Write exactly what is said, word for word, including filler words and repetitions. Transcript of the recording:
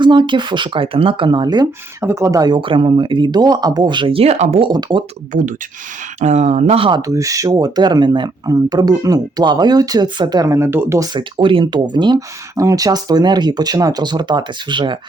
Знаків шукайте на каналі, викладаю окремими відео, або вже є, або от-от будуть. Е, Нагадую, що терміни ну, плавають, це терміни досить орієнтовні. Часто енергії починають розгортатись вже.